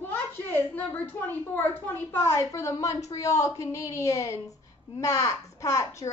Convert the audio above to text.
Watches, number 24 of 25 for the Montreal Canadiens, Max Pacioretty.